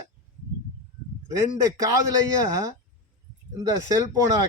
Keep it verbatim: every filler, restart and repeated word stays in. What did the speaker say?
ரெண்டு காதுலையும் இந்த செல்போனை.